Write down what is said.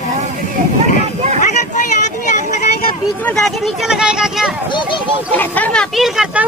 अगर कोई आदमी आग लगाएगा बीच में जाके नीचे लगाएगा क्या? सर मैं अपील करता हूँ।